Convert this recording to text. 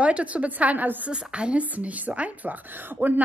Leute zu bezahlen. Also es ist alles nicht so einfach. Und